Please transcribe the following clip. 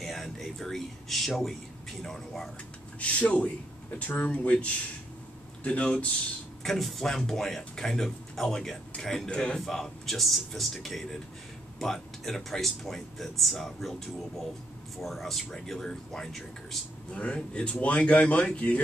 And a very showy Pinot Noir. Showy, a term which denotes? Kind of flamboyant, kind of elegant, kind of just sophisticated, but at a price point that's real doable for us regular wine drinkers. All right. It's Wine Guy Mike. You hear?